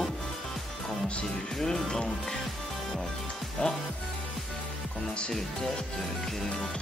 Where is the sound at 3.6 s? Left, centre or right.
Left.